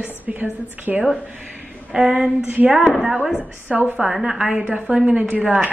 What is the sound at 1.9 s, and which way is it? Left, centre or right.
Speech, centre.